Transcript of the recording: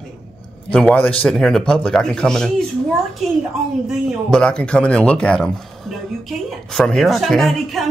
Then why are they sitting here in the public? I can come in. She's working on them. But I can come in and look at them. No, you can't. From here, I can. Somebody comes.